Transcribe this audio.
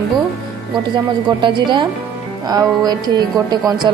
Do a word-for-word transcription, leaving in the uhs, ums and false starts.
ଗୋଟେ ଚାମଚ ଗୋଟା ଜିରା ଆଉ ଏଠି ଗୋଟେ କଞ୍ଚା।